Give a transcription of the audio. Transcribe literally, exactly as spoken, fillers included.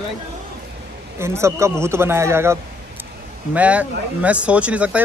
इन सब का भूत बनाया जाएगा। मैं मैं सोच नहीं सकता।